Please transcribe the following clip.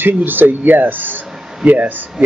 Continue to say yes, yes,